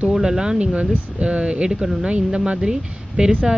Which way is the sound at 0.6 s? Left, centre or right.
Right.